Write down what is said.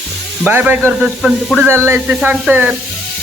Bye bye करतोस, पण कुठे चाललायस ते सांग तर.